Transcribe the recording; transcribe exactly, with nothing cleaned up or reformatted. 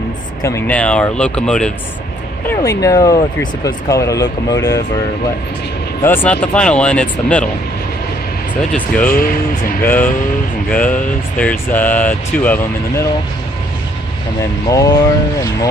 Coming now are locomotives. I don't really know if you're supposed to call it a locomotive or what. No, it's not the final one, it's the middle. So it just goes and goes and goes. There's uh, two of them in the middle, and then more and more.